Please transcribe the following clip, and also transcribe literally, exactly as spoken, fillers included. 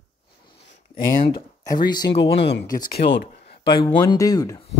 And every single one of them gets killed by one dude.